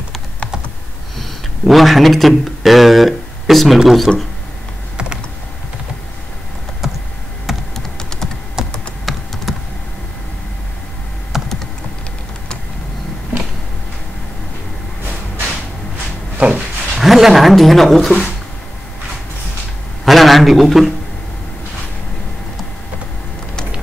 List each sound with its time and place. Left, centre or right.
1.7 s speech: centre
6.8 s computer keyboard: centre
7.7 s typing: centre
8.6 s typing: centre
9.1 s typing: centre
11.3 s computer keyboard: centre
16.3 s a sound: right
17.0 s a sound: centre
20.1 s a man's voice: centre